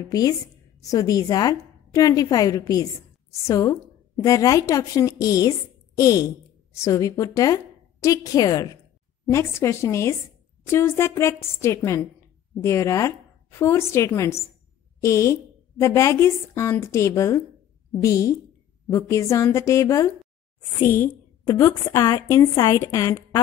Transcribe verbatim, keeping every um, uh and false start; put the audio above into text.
Rupees. So these are twenty-five rupees. So the right option is A. So we put a tick here. Next question is, choose the correct statement. There are four statements. A. The bag is on the table. B. Book is on the table. C. The books are inside and